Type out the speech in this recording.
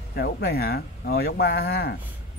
Chào Út đây hả? Ờ, giống ba ha.